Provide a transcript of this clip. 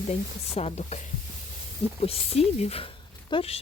День посадок і посівів. Перше.